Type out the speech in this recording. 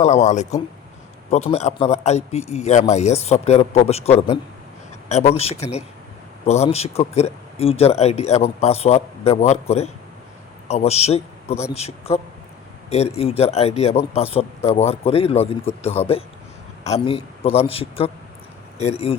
আসসালামু আলাইকুম। প্রথমে আপনারা IPEMIS সফটওয়্যারে প্রবেশ করবেন এবং সেখানে প্রধান শিক্ষকের ইউজার আইডি এবং পাসওয়ার্ড ব্যবহার করে, অবশ্যই প্রধান শিক্ষক এর ইউজার আইডি এবং পাসওয়ার্ড ব্যবহার করেই লগ ইন করতে হবে। আমি প্রধান শিক্ষক এর ইউজার